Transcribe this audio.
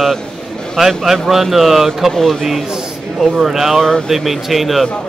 I've run a couple of these over an hour. They maintain a